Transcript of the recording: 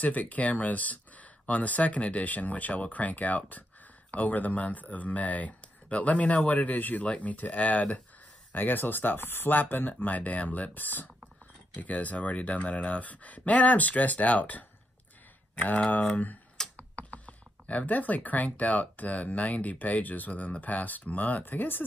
Specific cameras on the second edition, which I will crank out over the month of May. But let me know what it is you'd like me to add. I guess I'll stop flapping my damn lips because I've already done that enough. Man, I'm stressed out. I've definitely cranked out 90 pages within the past month. I guess.